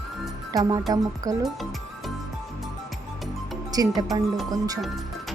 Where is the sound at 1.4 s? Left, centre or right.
Centre.